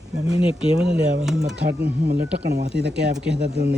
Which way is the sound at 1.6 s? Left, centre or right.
Right.